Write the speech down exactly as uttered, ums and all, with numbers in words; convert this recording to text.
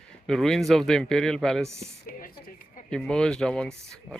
The ruins of the imperial palace emerged amongst.